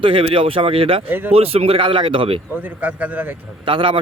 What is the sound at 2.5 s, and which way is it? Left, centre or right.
Speech, right.